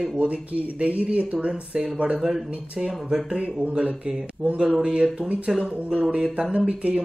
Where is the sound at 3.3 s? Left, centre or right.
Right.